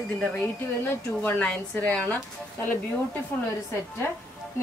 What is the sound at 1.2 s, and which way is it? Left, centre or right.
Speech, left.